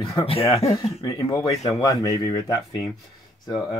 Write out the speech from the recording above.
Yeah, in more ways than one, maybe with that theme. So.